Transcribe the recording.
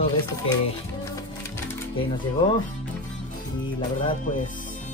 De esto que nos llegó. Y la verdad, pues.